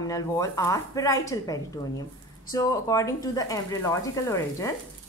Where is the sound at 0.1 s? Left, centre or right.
Centre.